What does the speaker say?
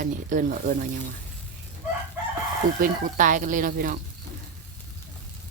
อันนี้เอิ้นว่าหยังวะ คู่เป็นคู่ตายกันเลยเนาะพี่น้อง